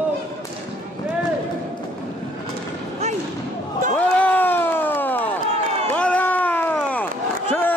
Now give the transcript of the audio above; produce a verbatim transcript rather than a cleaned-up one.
Voilà! Voilà!